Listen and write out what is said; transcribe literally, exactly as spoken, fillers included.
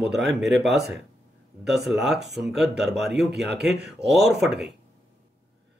मुद्राएं मेरे पास हैं। दस लाख सुनकर दरबारियों की आंखें और फट गईं।